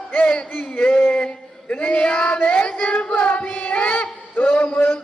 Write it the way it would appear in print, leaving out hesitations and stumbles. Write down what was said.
कहती है दुनिया में सिर्फ हम ही है तो मुल्क।